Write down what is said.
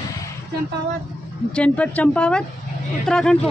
Champawat, जनपद चंपावत, उत्तराखंड।